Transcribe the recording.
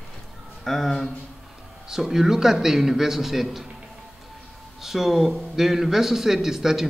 So you look at the universal set. So the universal set is starting